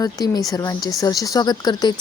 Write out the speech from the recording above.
वरती मी सर्वांचे सहर्ष स्वागत करते.